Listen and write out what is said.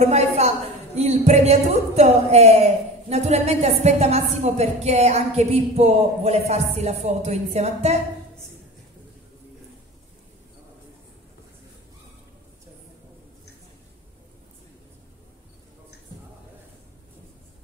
Ormai fa il premio tutto e naturalmente aspetta Massimo perché anche Pippo vuole farsi la foto insieme a te.